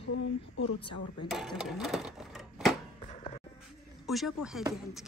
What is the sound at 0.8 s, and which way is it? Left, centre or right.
Speech, centre.